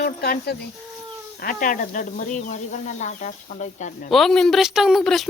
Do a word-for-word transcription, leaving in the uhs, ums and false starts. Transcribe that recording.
ನೋಡ್ ಕಾಣ್ತದೆ ಆಟ ಆಡೋದು ನೋಡು, ಮರಿ ಮರಿಗಳನ್ನೆಲ್ಲ ಆಟ ಆಡ್ಸ್ಕೊಂಡು ಹೋಯ್ತಾರೆ ನೋಡಿ. ಹೋಗ್ ನಿನ್ ಬ್ರಷ್ ತಗೊಂಬ, ಬ್ರಷ್.